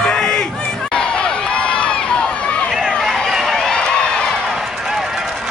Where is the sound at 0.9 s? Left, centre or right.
Centre.